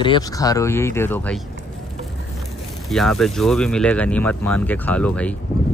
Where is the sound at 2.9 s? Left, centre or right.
Centre.